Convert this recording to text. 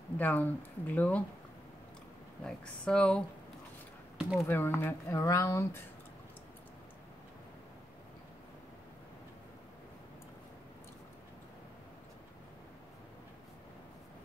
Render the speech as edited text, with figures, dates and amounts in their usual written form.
Down glue, like so, moving around.